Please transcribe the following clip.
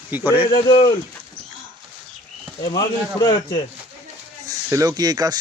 কি করে? ছেলেও কি এই কাজ?